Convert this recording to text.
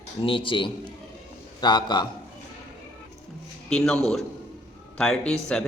নিচে টাকা। 3 নম্বর, 37।